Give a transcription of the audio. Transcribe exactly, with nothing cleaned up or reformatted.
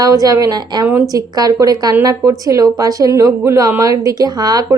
যাবে না, এমন চিৎকার করে কান্না করছিল। পাশের লোকগুলো আমার দিকে হা করে।